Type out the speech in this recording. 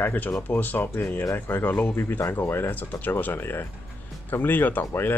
解佢做到 bull stop 呢樣嘢呢？佢喺個 load BB 彈個位呢，就突咗個上嚟嘅。咁呢個突位呢，